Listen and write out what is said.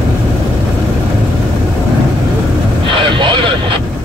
Revólver?